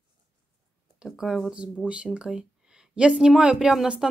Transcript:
Такая вот с бусинкой. Я снимаю прямо на станке.